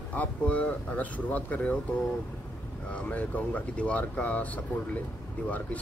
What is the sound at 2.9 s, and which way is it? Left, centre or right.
Speech, centre.